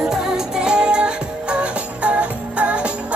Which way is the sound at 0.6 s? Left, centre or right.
Centre.